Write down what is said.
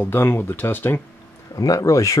Done with the testing. I'm not really sure.